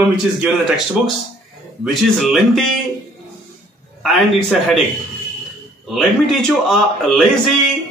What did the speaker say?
Which is given in the textbooks, which is lengthy and it's a headache. Let me teach you a lazy